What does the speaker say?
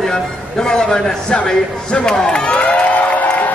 Number 11, Sammy Simon.